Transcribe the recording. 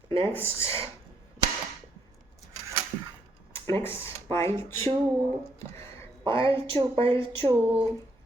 Next, pile 2, pile 2, pile 2.